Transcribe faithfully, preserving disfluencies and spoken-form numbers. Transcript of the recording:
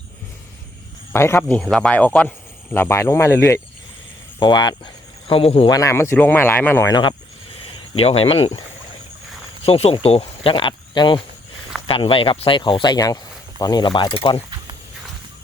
ไปครับนี่ระบายออกก่อนระบายลงมาเรื่อยๆ เพราะว่า เฮาบ่ฮู้ว่าน้ำมันสิลงมาหลายมาหน่อยเนาะครับ เดี๋ยวให้มัน ส่งๆตัวจังอัดจัง กันไว้ครับใส่เขาใส่หยังตอนนี้ระบายไปก่อน